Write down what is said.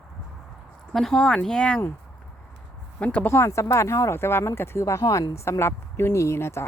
มันฮ้อนแฮง มันก็บ่ฮ้อนส่ำบ้านเฮาดอก แต่ว่ามันก็ถือว่าฮ้อนสำหรับอยู่นี่นะจ๊ะ